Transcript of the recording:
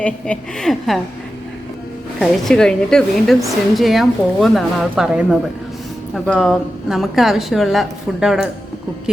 കഴിച്ചു കഴിഞ്ഞിട്ട് വീണ്ടും സ്വിം ചെയ്യാൻ പോകുമെന്നാണ് ആൾ പറയുന്നത്. അപ്പോൾ നമുക്ക് ആവശ്യമുള്ള ഫുഡ് അവിടെ കുക്ക്.